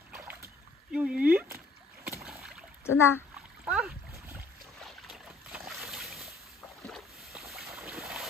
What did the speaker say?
有鱼，真的？啊！